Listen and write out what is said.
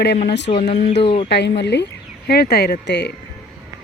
ಮನಸ್ಸು ಒಂದೊಂದು ಟೈಮಲ್ಲಿ ಹೇಳ್ತಾ ಇರುತ್ತೆ.